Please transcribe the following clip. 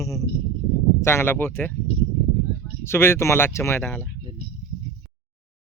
चांगला पोहते. शुभेच्छा तुम्हाला आजच्या मैदानाला. धन्यवाद.